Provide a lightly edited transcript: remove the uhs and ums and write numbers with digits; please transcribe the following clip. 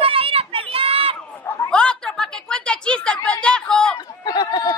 Otro para que cuente chiste el pendejo.